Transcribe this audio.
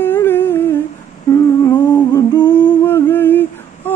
लोग डूब गई।